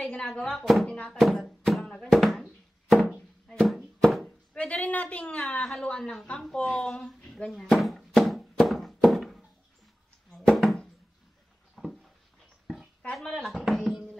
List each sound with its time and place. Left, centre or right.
0.0 s a woman's voice: centre
0.8 s a woman's voice: centre
1.2 s a sound: centre
4.6 s a woman's voice: centre
10.3 s music: centre
11.7 s a sound: centre
13.0 s a woman's voice: centre
13.7 s music: centre